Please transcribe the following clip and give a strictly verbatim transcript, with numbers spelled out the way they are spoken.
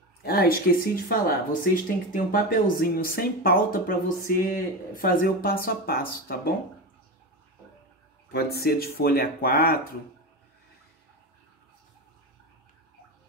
Ah, esqueci de falar, vocês têm que ter um papelzinho sem pauta para você fazer o passo a passo, tá bom? Pode ser de folha quatro.